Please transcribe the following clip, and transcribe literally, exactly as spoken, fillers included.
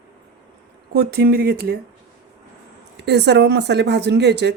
कोथिंबीर घेतली आहे. हे सर्व मसाले भाजून घ्यायचे आहेत.